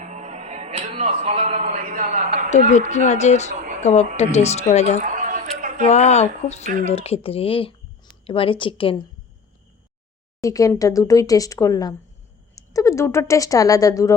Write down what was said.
তো ভেটকি মাছের কাবাবটা টেস্ট করা যাক। ওয়াও, খুব সুন্দর খেতে রে। এবারে চিকেনটা দুটোই টেস্ট করলাম, তবে দুটো টেস্ট আলাদা দু।